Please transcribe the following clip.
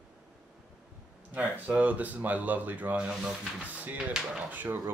Alright, so this is my lovely drawing. I don't know if you can see it, but I'll show it real